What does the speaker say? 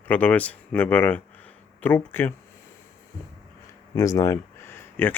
Продавець не бере трубки. Не знаємо. Як.